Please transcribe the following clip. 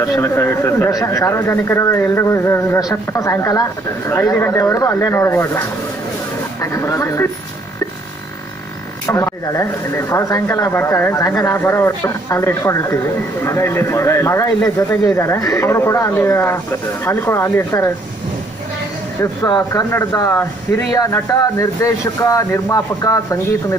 ದರ್ಶನ ಸಾರ್ವಜನಿಕರು ಎಲ್ರಿಗೂ ದರ್ಶನ ಸಾಯಂಕಾಲ 5 ಗಂಟೆವರೆಗೂ ಅಲ್ಲೇ ನೋಡ್ಬೋದು. ಇದ್ದಾಳೆ, ಅವ್ರು ಸಾಯಂಕಾಲ ಬರ್ತಾರೆ. ಸಾಯಂಕಾಲ ಬರೋವರು ಅಲ್ಲಿ ಇಟ್ಕೊಂಡಿರ್ತೀವಿ. ಮಗ ಇಲ್ಲೇ ಜೊತೆಗೆ ಇದ್ದಾರೆ, ಅವರು ಕೂಡ ಅಲ್ಲಿ ಇರ್ತಾರೆ. ಎಸ್, ಕನ್ನಡದ ಹಿರಿಯ ನಟ, ನಿರ್ದೇಶಕ, ನಿರ್ಮಾಪಕ, ಸಂಗೀತ.